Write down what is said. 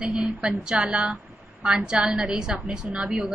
हैं। पंचाला, पांचाल नरेश आपने सुना भी होगा।